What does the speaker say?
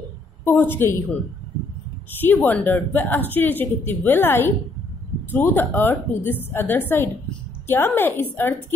पहुंच गई हूँ। She wondered, वह आश्चर्यचकित थी, will I through the earth to this other side, क्या मैं इस अर्थ के